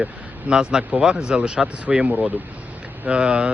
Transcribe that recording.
На знак поваги залишати своєму роду.